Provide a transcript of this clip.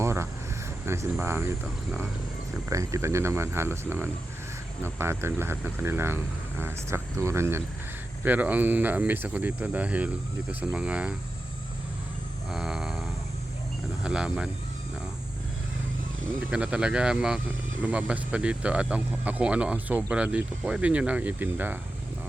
Ng simbahan ito, no? Siyempre, kita nyo naman, halos naman na pattern lahat ng kanilang struktura niyan. Pero ang na-amaze ako dito dahil dito sa mga halaman, no? Hindi ka na talaga lumabas pa dito at kung ano ang sobra dito, pwede nyo nang itinda, no?